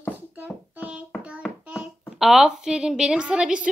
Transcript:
2, 4, 5, 4, 5. Aferin. Benim sana bir